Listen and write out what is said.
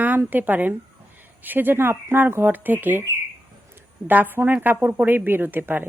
আনতে পারেন, সে যেন আপনার ঘর থেকে দাফনের কাপড় পরেই বেরোতে পারে।